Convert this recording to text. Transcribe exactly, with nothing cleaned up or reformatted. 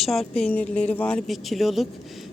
Kaşar peynirleri var bir kiloluk.